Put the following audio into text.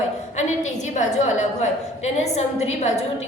અને ત્રીજી બાજુ અલગ હોય તેને સમદ્વિબાજુ.